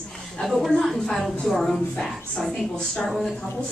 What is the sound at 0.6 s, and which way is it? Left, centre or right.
A woman's voice, centre.